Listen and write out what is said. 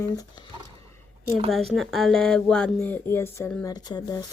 Więc nieważne, ale ładny jest ten Mercedes.